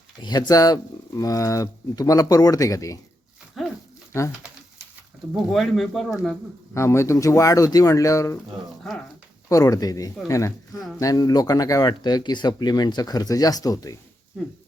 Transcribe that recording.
ह्याचा तुम्हाला परवडते का ते? हां. हां. आता भोगवाडी मी परवडणार ना. हां, म्हणजे तुमची वाढ होती म्हटल्यावर परवडते ते, है ना? नाही, लोकांना काय वाटतं की सप्लिमेंटचा खर्च जास्त होतोय.